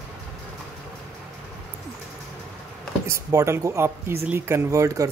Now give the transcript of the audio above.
इस बॉटल को आप इजीली कन्वर्ट कर